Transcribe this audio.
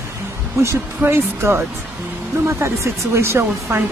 We should praise God no matter the situation we find.